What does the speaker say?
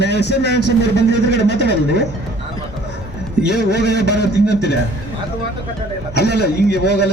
ಎಸ್.ಎನ್. ನಾರಾಯಣ ಸ್ವಾಮಿ ಅವ್ರು ಬಂದ್ರೆ ಎದುರುಗಡೆ ಮಾತಾಡಲ್ಲ ನೀವು? ಏ ಹೋಗಲ್ಲ ಬರೋದು ಹಿಂಗಂತೀರ? ಅಲ್ಲಲ್ಲ, ಹಿಂಗೆ ಹೋಗಲ್ಲ.